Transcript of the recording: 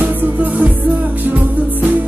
אותה חזק שלא תצליח.